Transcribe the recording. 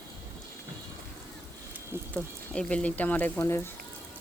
তো এই বিল্ডিংটা আমার এক বোনের।